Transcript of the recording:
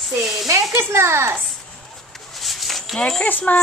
Say Merry Christmas! Merry Christmas!